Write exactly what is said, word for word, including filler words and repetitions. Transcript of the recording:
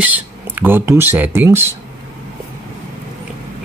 Go to settings.